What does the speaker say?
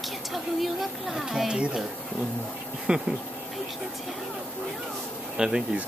Can't tell who you look like. I can't either. I can't tell. No. I think he's.